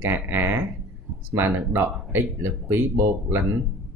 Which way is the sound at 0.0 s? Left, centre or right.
Right.